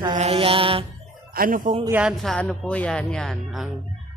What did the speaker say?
Kaya, ano pong yan, sa ano po yan, ang.